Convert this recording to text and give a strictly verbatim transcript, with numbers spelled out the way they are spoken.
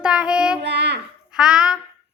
आहे? हा.